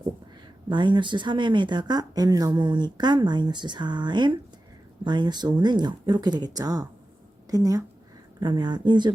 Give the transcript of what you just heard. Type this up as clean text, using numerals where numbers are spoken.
마이너스 3m에다가 m 넘어오니까 마이너스 4m 마이너스 5는 0 이렇게 되겠죠. 됐네요. 그러면 인수.